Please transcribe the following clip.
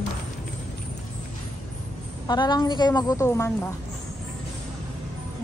Para lang hindi kayo magutuman ba?